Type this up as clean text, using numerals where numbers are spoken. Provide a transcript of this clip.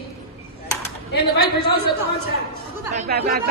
And the Vipers also contact. Back, back, back.